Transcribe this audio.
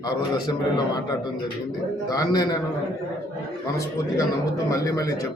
ఆ రోజు అసెంబ్లీలో మాట్లాడటం జరిగింది. దాన్నే నేను మనస్ఫూర్తిగా నమ్ముతూ మళ్ళీ మళ్ళీ.